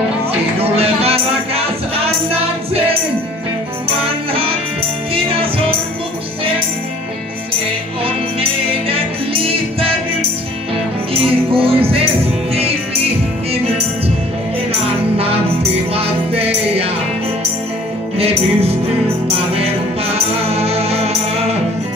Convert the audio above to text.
Sinulle mä rakas annan sen vanhan kinasormuksen. Se on meidät liittänyt, ikuisesti vihkinyt. En anna timantteja, ne pysty parempaa.